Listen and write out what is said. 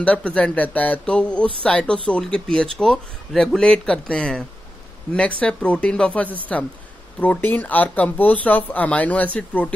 अंदर प्रेजेंट रहता है, तो उस साइटोसोल के पीएच को रेगुलेट करते हैं। नेक्स्ट है protein buffer system. Protein are composed of amino acid.